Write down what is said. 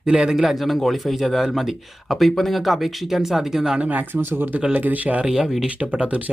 ഇതിലേതെങ്കിലും അഞ്ചെണ്ണം ക്വാളിഫൈ ചെയ്താൽ മതി. അപ്പോൾ ഇപ്പോൾ നിങ്ങൾക്ക് അപേക്ഷിക്കാൻ സാധിക്കുന്നതാണ്. മാക്സിമം സുഹൃത്തുക്കളിലേക്ക് ഇത് ഷെയർ ചെയ്യുക. വീഡിയോ ഇഷ്ടപ്പെട്ടാൽ തീർച്ചയായും.